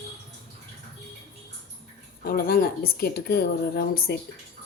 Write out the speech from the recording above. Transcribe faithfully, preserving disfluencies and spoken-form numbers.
அவ்வளோதாங்க பிஸ்கெட்டுக்கு ஒரு round shape.